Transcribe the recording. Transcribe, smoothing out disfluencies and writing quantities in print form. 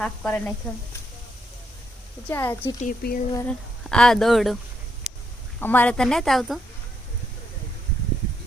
સાફ કરી નાખ્યો. જા જીટીપીએલ વાળા આ દોરડો અમારે તો નથી આવતો.